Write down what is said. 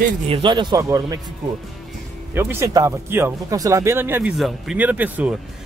Guerreiros, olha só agora como é que ficou. Eu me sentava aqui, ó, vou colocar o celular bem na minha visão, primeira pessoa.